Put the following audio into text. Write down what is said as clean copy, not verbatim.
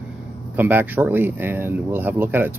Come back shortly and we'll have a look at it.